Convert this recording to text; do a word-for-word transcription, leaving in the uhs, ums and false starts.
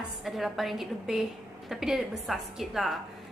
Ada lapan ringgit lebih. Tapi dia besar sikit lah.